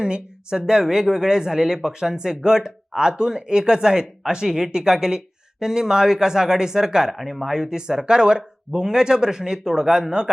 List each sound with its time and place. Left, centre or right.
0.0 s speech: centre
7.1 s speech: centre